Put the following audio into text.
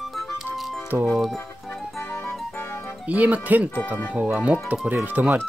EM10 とかの方はもっとこれより一回り。